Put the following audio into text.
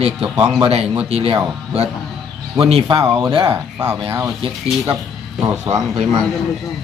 เลขเจ้าของบ่ได้งวดที่แล้วเบิด งวดนี้ฟ้าวเอาเด้อฟ้าวไปเอา74กับ92ไปมา ท่านผู้ชม